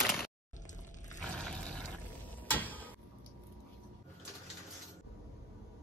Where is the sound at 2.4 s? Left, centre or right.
Centre.